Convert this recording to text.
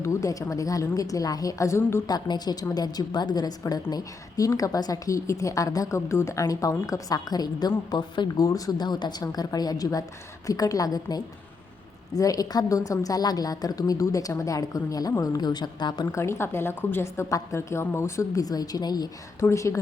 दूध याच्यामध्ये घालून घेतलेलं आहे. अजून दूध टाकण्याची याच्यामध्ये अजिबात गरज पडत नाही. 3 कपासाठी इथे अर्धा कप दूध आणि 0.75 कप साखर एकदम परफेक्ट गोडसुद्धा होतात शंकरपाळी, अजिबात फिकट लागत नाही. जर एखाद 2 चमचा लागला तर तुम्ही दूध याच्यामध्ये ॲड करून याला मळून घेऊ शकता. पण कणिक आपल्याला खूप जास्त पातळ किंवा मऊसूत भिजवायची नाही आहे, थोडीशी.